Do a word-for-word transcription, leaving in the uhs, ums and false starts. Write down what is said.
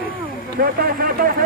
Foto, foto, foto.